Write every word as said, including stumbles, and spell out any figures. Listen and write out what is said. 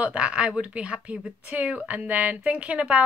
That I would be happy with two, and then thinking about